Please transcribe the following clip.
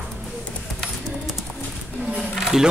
Y luego